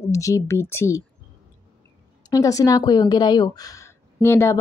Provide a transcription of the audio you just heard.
LGBT. Nga sinakweyongerayo, ngenda.